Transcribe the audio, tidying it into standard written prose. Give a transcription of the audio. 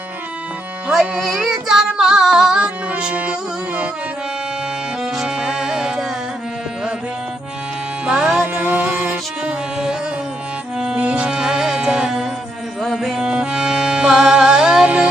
হয় যার মানুষ গুরু নিষ্ঠা যার ভবে, মানুষ গুরু নিষ্ঠা যার ভবে, মানুষ।